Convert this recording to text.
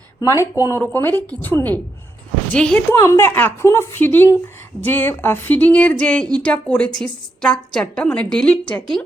মানে কোনো রকমেরই কিছু নেই। যেহেতু আমরা এখনও ফিডিংয়ের যে ইটা করেছি স্ট্রাকচারটা, মানে ডেলি ট্র্যাকিং।